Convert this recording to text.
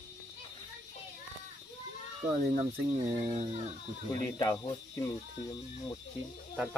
Có lên năm sinh cụ thể. Cô Lý Trào Hốt, sinh thứ 1988.